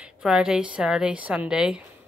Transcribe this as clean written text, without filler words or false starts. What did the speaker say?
Friday, Saturday, Sunday.